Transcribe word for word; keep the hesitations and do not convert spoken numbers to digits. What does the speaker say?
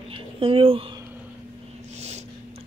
You.